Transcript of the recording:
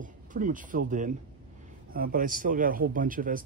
Pretty much filled in, but I still got a whole bunch of S.